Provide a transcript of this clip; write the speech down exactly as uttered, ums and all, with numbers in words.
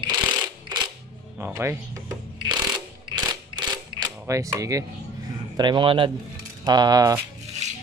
Okay. Okay, sige. Try mo nga, Nad. Ah...